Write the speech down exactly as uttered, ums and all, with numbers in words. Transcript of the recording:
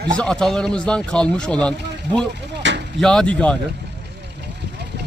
Bize atalarımızdan kalmış olan bu yadigarı.